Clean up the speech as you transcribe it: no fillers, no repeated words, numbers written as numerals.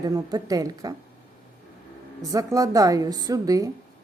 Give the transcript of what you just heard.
Петелька, закладаю сюди.